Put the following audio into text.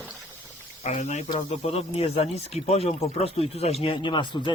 Ale najprawdopodobniej jest za niski poziom po prostu i tu zaś nie ma studzenia.